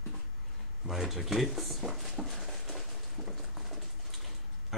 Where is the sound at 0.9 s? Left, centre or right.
Centre.